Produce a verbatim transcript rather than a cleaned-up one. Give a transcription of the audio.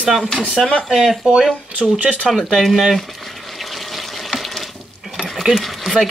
Starting to simmer, uh, boil, so we'll just turn it down now. A good